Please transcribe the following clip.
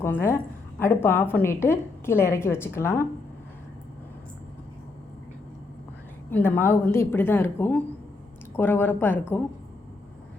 அடுப்பை ஆஃப் பண்ணிவிட்டு கீழே இறக்கி வச்சுக்கலாம். இந்த மாவு வந்து இப்படி தான் இருக்கும், கொர கொரப்பாக இருக்கும்.